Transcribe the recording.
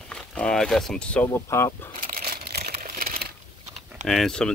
I got some soda pop and some of